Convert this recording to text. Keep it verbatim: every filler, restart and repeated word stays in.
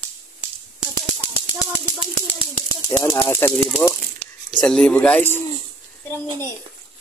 Yan, ah, isang libo. Isang libo, guys. Three minutes.